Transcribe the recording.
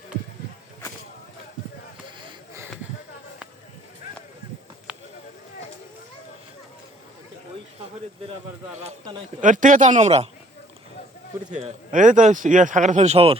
ওই শহরের আবার রাস্তা নাই। এর থেকে তো আমরা এই তো ইয়া খাগড়াছড়ি শহর।